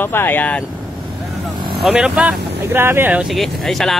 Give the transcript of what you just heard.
Tropa, ayan. Oh, meron pa? Ay, grabe. Oh, sige. Ay, salamat.